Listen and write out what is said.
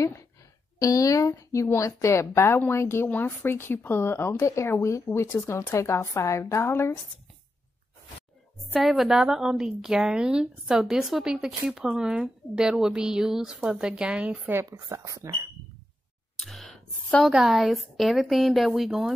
And you want that buy one, get one free coupon on the Airwick, which is going to take off $5. Save $1 on the Gain. So this will be the coupon that will be used for the Gain fabric softener. So guys, everything that we're going